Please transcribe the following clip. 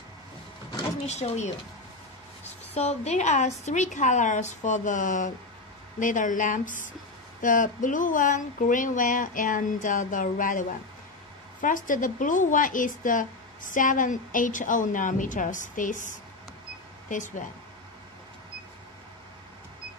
Let me show you. So there are three colors for the laser lamps: the blue one, green one, and the red one. First, the blue one is the 780 nanometers, this one.